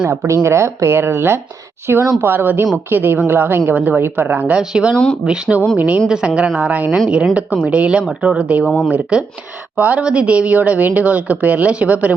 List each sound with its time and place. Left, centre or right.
0.1 s a woman's voice: right
4.5 s speech: centre
8.6 s speech: centre
8.9 s speech: centre